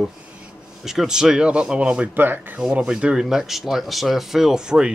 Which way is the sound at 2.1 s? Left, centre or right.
Right.